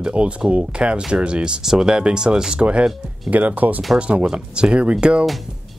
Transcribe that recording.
The old school Cavs jerseys. So with that being said, let's just go ahead and get up close and personal with them. So here we go.